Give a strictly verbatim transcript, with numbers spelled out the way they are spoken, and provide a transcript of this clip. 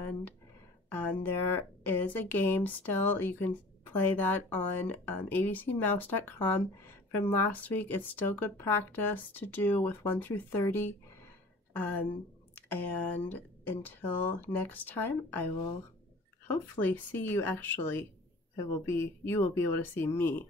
And um, there is a game still. You can play that on um, A B C mouse dot com from last week. It's still good practice to do with one through thirty. Um, and until next time, I will hopefully see you. Actually, I will be, you will be able to see me.